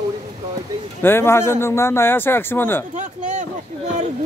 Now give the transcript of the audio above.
नै माहाजोन नोंना नाया सायाखिसै मानो?